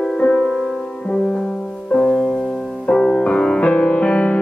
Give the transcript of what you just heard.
(no speech)